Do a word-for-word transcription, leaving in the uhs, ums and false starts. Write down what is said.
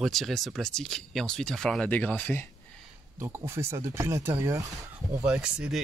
Retirer ce plastique et ensuite il va falloir la dégrafer. Donc on fait ça depuis l'intérieur, on va accéder.